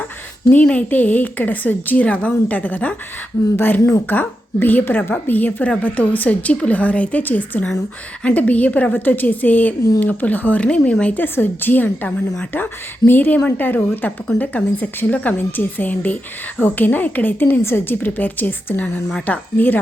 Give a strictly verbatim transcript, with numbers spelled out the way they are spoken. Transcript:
నేనైతే ఇక్కడ సొజ్జి రవ్వ ఉంటుంది కదా, వర్ణూక బియ్యపు రవ్వ, బియ్యపు రవ్వతో సొజ్జి పులిహోర అయితే చేస్తున్నాను. అంటే బియ్యపు రవ్వతో చేసే పులిహోరని మేమైతే సొజ్జి అంటామన్నమాట. మీరేమంటారో తప్పకుండా కమెంట్ సెక్షన్లో కమెంట్ చేసేయండి, ఓకేనా? ఇక్కడైతే నేను సొజ్జి ప్రిపేర్ చేస్తున్నాను అనమాట. ఈ.